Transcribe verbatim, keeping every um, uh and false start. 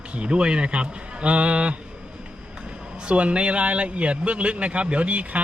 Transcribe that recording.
ขี่ด้วยนะครับเอ่อ ส่วนในรายละเอียดเบื้องลึกนะครับ เดี๋ยวดีค